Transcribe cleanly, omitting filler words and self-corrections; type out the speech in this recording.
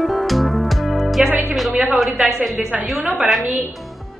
Ya sabéis que mi comida favorita es el desayuno. Para mí